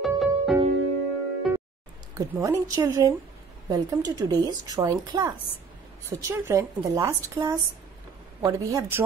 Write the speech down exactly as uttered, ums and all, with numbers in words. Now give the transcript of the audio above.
Good morning, children. Welcome to today's drawing class. So children, in the last class, what we have drawn?